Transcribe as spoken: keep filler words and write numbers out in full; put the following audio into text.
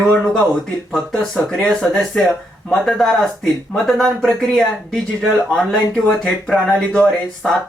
निवडणुका होतील. फक्त सक्रिय सदस्य मतदार असतील. मतदान प्रक्रिया डिजिटल, ऑनलाईन किंवा थेट प्रणालीद्वारे सात.